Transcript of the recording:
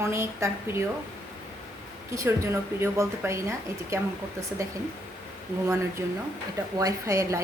অনেক তার প্রিয়, কিসের জন্য প্রিয় বলতে পারি না। এই যে কেমন করতেছে দেখেন ঘুমানোর জন্য। এটা ওয়াইফাইয়ের লাইট।